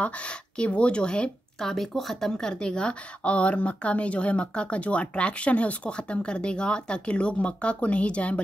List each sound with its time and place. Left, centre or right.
0.0 s a woman's voice: left
1.6 s a woman's voice: centre; by 8.4 s left